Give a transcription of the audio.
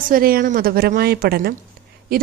വരെയാണ് മതപരമായ പഠനം.